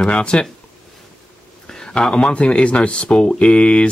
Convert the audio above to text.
About it. And one thing that is noticeable is